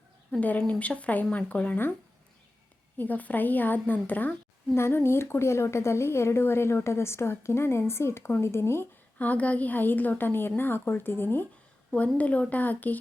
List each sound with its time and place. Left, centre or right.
0.3 s a woman's voice: left
3.0 s a woman's voice: left
9.1 s a woman's voice: left
11.9 s a woman's voice: centre